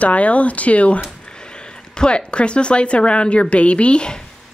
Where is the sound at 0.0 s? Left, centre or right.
Left.